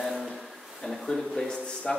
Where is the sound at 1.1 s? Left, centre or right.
Centre.